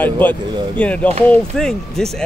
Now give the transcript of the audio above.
But you know, the whole thing, this.